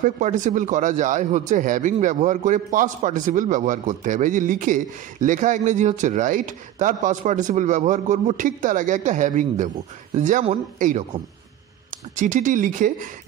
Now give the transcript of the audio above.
Participle করা যায় হচ্ছে হ্যাভিং ব্যবহার করে পাস্ট পার্টিসিপল ব্যবহার করতে হবে। এই যে লিখে, লেখা ইংরেজি হচ্ছে রাইট, তার পাস্ট পার্টিসিপল ব্যবহার করব, ঠিক তার আগে একটা হ্যাভিং দেব। যেমন এই রকম, চিঠিটি লিখে।